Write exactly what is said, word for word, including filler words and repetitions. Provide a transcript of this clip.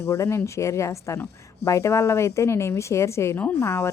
కూడా నేను షేర్ చేస్తాను. బయట వాళ్ళవైతే నేనేమి షేర్ చేయను. నా వరకు.